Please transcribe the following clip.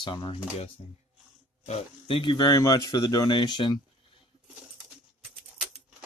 Summer, I'm guessing. But thank you very much for the donation.